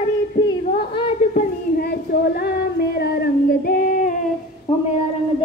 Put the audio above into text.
थी वो आज बनी है शोला, मेरा रंग दे, ओ मेरा रंग।